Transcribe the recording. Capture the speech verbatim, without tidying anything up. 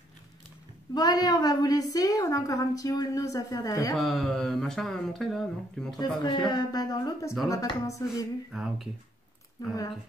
Bon allez, on va vous laisser. On a encore un petit haul nose à faire derrière. T'as pas euh, machin à montrer là, non? Tu montres pas dans Je ferai celui-là? euh, bah, dans l'autre parce qu'on n'a pas commencé au début. Ah ok. ah, Donc, voilà. Okay.